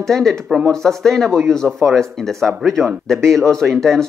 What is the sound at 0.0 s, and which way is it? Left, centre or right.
Speech, centre.